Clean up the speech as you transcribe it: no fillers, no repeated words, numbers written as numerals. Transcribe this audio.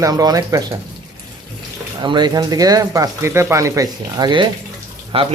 আমরা অনেক পেশা, আমরা এখান থেকে 5 লিটার পানি পাইছি, আগে হাফ।